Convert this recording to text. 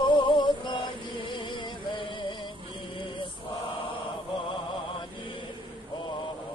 України ні слава, ні.